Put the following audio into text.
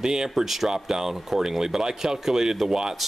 The amperage dropped down accordingly, but I calculated the watts.